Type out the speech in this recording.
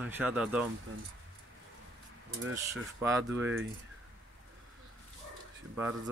Sąsiada dom ten wyższy wpadły i się bardzo.